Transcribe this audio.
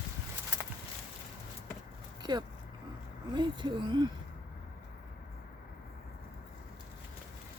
เก็บ ไม่ถึง